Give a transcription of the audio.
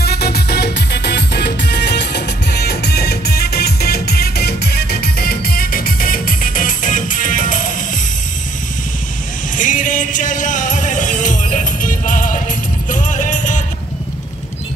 धीरे चला।